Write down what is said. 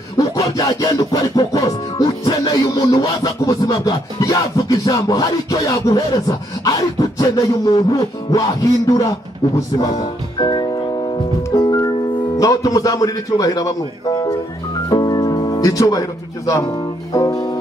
Uko byagenda uko ariko kose, ukeneye umuntu waza ku buzima bwawe yavuga ijambo, hari icyo yaguhereza, ariko ukeneye umuntu wahindura ubuzima bwawe. Ngaho tumuzamurire icyubahiro, abamwumva icyubahiro tukizamura.